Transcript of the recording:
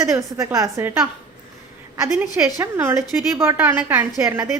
ദിവസത്തെ ക്ലാസ് കേട്ടോ. അതിനുശേഷം നമ്മൾ ചുരി ബോട്ടമാണ് കാണിച്ചു തരുന്നത്.